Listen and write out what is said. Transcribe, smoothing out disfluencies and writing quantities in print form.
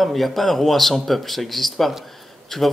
Il n'y a pas un roi sans peuple, ça n'existe pas. Tu vas